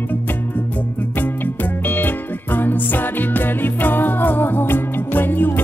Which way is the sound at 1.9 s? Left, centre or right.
Left.